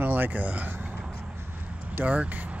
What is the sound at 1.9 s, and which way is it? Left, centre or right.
Speech, right.